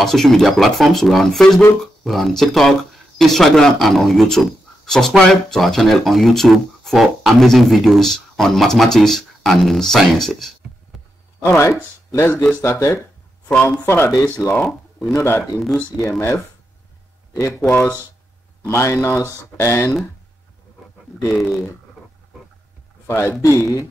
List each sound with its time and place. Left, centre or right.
0.0 s speech: centre
11.4 s speech: left
14.5 s speech: left
15.1 s speech: left
17.6 s speech: left
18.6 s speech: left
21.4 s speech: centre
23.0 s speech: left